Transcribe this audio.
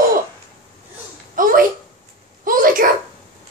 Oh wait! Holy crap!